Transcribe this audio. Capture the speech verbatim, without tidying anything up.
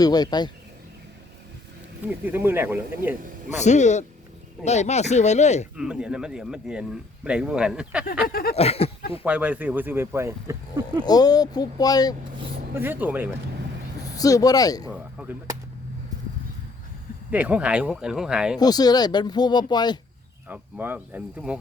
ซื้อไว้ไป นี่ซื้อแต่มือแรกหมดเลยเนี่ยมา ซื้อได้มาซื้อไว้เลย มันเดียนมันเดียนมันเดียนไม่ได้ก็บ่หันผู้ปล่อยไปซื้อผู้ซื้อไปปล่อย โอ้ผู้ปล่อย มันซื้อตัวมาเลยมั้ย ซื้อบ่ได้ เออเขาขึ้นมาเด็กของหายของอันของหาย ผู้ซื้อได้เป็นผู้บ่ปล่อย เอาบ่อันทุ่มของ